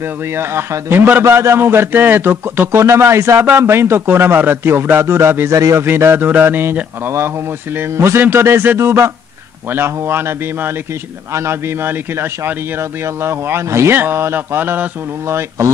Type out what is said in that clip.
يبغي أحد Hin barbaadamu gartee tokkoon namaa hisaabaan bahin tokkoo nama irratti of dhaaduudhaa fi zarii ofii dhaaduudhaani. رواه مسلم. Muslim odeesse duuba. وله عن أبي مالك الأشعري رضي الله عنه هيا. قال: قال رسول الله.